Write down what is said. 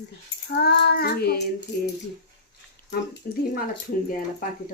हे ते दी मला ठेवून द्यायला पाकिट.